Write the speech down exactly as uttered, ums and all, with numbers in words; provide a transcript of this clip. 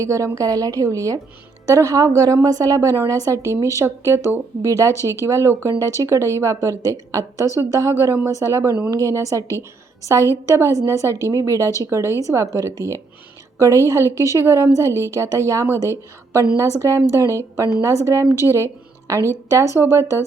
गरम करायला ठेवली आहे. तर हा गरम मसाला बनवण्यासाठी मी शक्यतो बिडाची किंवा लोखंडाची कढई वापरते. आत्तासुद्धा हा गरम मसाला बनवून घेण्यासाठी साहित्य भाजण्यासाठी मी बिडाची कढईच वापरते आहे. कढई हलकीशी गरम झाली की आता यामध्ये पन्नास ग्रॅम धणे, पन्नास ग्रॅम जिरे आणि त्यासोबतच.